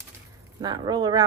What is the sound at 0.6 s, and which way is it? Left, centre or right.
Speech, centre.